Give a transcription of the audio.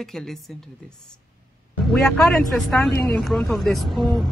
Take a listen to this. We are currently standing in front of the school.